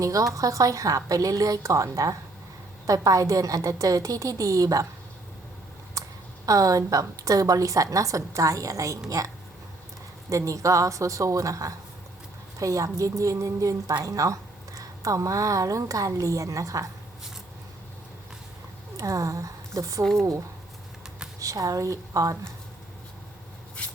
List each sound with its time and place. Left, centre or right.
0.0 s a woman's voice: right
6.0 s a sound: right
6.4 s a woman's voice: right
18.9 s speech: right
21.3 s a woman's voice: right